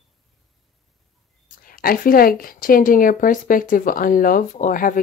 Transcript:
I feel like changing your perspective on love or having